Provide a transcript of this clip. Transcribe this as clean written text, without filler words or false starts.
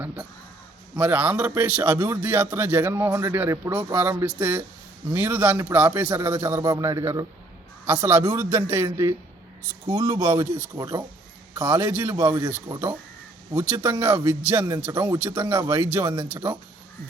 అంట. మరి ఆంధ్రప్రదేశ్ అభివృద్ధి యాత్రని జగన్మోహన్ రెడ్డి గారు ఎప్పుడో ప్రారంభిస్తే మీరు దాన్ని ఇప్పుడు ఆపేశారు కదా చంద్రబాబు నాయుడు గారు. అసలు అభివృద్ధి అంటే ఏంటి? స్కూళ్ళు బాగు చేసుకోవటం, కాలేజీలు బాగు చేసుకోవటం, ఉచితంగా విద్య అందించటం, ఉచితంగా వైద్యం అందించటం.